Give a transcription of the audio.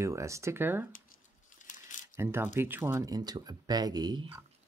Do a sticker and dump each one into a baggie.